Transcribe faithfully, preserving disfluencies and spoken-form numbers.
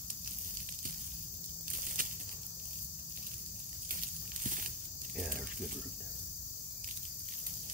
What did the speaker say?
Yeah, there's good root.